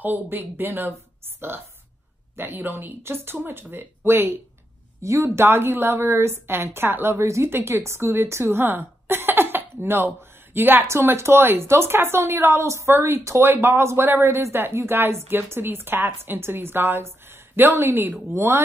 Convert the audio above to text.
Whole big bin of stuff that you don't need. Just too much of it. Wait, you doggy lovers and cat lovers, you think you're excluded too, huh? No, you got too much toys. Those cats don't need all those furry toy balls, whatever it is that you guys give to these cats and to these dogs. They only need one.